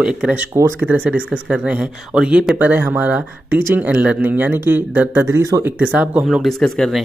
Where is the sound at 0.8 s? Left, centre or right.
Right.